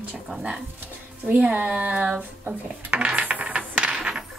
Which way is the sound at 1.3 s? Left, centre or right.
Right.